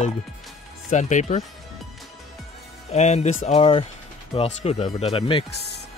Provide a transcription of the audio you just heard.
Sandpaper. And this are, well, screwdriver that I mix.